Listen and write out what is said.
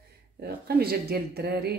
قميجات ديال الدراري.